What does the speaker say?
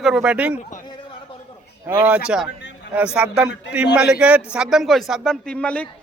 করবো ব্যাটিং। ও আচ্ছা, সাদ্দাম টিম মালিকের, সাদ্দাম কই? সাদ্দাম টিম মালিক।